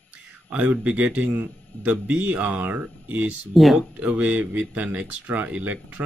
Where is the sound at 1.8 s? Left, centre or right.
Right.